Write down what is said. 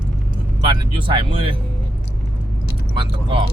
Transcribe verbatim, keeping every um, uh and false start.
บ้านอยู่สายมือเลย บ้านตะกอก